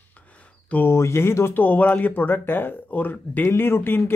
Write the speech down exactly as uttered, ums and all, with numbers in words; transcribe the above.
तो यही दोस्तों ओवरऑल ये प्रोडक्ट है। और डेली रूटीन के।